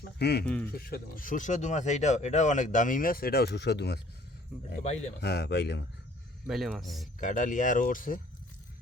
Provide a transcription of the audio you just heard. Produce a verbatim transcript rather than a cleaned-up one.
হুম। সুস্বাদু মাছ। সুস্বাদু মাছ এইটাও, এটাও অনেক দামি মাছ, এটাও সুস্বাদু মাছ। তো বাইলে মাছ। হ্যাঁ, বাইলে মাছ। বাইলে মাছ। কাটালি আর উঠছে।